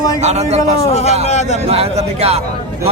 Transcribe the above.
8,500 টাকা, 9,000 টাকা।